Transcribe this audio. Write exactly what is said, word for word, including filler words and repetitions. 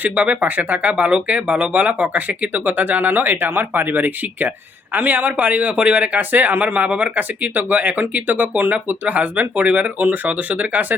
মানসিকভাবে পাশে থাকা, ভালোকে ভালো বলা, প্রকাশ্যে কৃতজ্ঞতা জানানো, এটা আমার পারিবারিক শিক্ষা। আমি আমার পরিবারের কাছে, আমার মা বাবার কাছে কৃতজ্ঞ। এখন কৃতজ্ঞ কন্যা, পুত্র, হাজব্যান্ড, পরিবারের অন্য সদস্যদের কাছে।